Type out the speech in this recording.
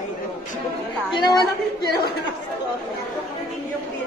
Ginawa na story. Yung